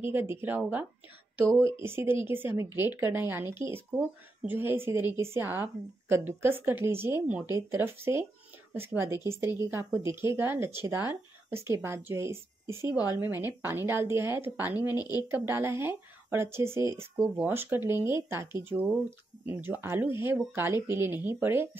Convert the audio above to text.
का दिख रहा होगा। तो इसी तरीके से हमें ग्रेट करना है, यानी कि इसको जो है इसी तरीके से आप कद्दूकस कर लीजिए मोटे तरफ से। उसके बाद देखिए इस तरीके का आपको दिखेगा लच्छेदार। उसके बाद जो है इसी बाउल में मैंने पानी डाल दिया है। तो पानी मैंने 1 कप डाला है और अच्छे से इसको वॉश कर लेंगे ताकि जो आलू है वो काले पीले नहीं पड़े।